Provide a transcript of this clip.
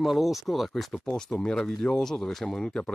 Malosco, da questo posto meraviglioso dove siamo venuti a